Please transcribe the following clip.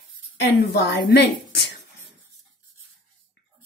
Environment.